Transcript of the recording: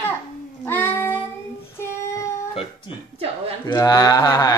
One, two. Trời ơi, anh. Rồi.